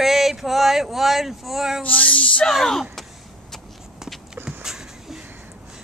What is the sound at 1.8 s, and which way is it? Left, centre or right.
Speech, left.